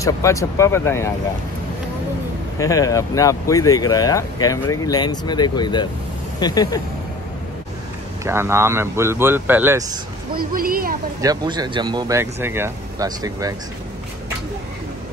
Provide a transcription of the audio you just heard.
छप्पा छप्पा पता है यहाँ का। अपने आप को ही देख रहा है, कैमरे की लेंस में देखो इधर। क्या नाम है? बुलबुल पैलेस। बुलबुल ही यहाँ पर। जब पूछे जंबो बैग्स है क्या, प्लास्टिक बैग्स?